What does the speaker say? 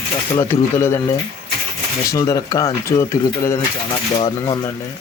అసలు తిరుగుతలేదండి. మిషన్లు తిరక్క అంచు తిరుగుతలేదండి. చాలా దారుణంగా ఉందండి.